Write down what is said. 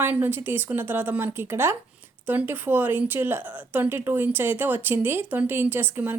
Point నుంచి తీసుకున్న తర్వాత మనకి ఇక్కడ 24 ఇంచుల 22 ఇంచ్ అయితే వచ్చింది. 20 ఇంచెస్కి మనకి.